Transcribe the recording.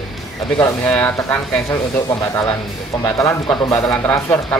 Tapi kalau misalnya tekan cancel untuk pembatalan, pembatalan bukan pembatalan transfer.